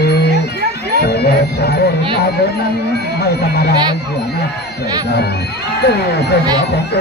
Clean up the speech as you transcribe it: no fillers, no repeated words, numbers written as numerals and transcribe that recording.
แต่ว่าสาย อาวุธนั้นไม่ธรรมดาหัวนะ โอ้ เป็นหัวของ